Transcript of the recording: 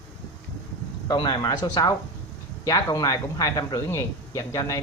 Con này mã số 6, giá con này cũng 250.000 dành cho anh em.